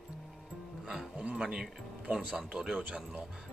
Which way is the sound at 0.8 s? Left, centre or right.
Centre.